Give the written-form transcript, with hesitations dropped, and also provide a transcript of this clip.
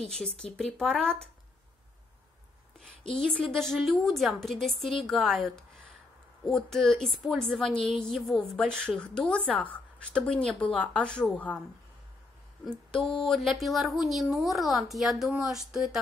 Препарат. И если даже людям предостерегают от использования его в больших дозах, чтобы не было ожога, то для пеларгонии Норланд, я думаю, что это